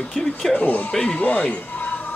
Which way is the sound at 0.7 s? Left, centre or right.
Left.